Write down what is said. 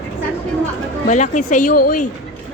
Malaki sa'yo, uy.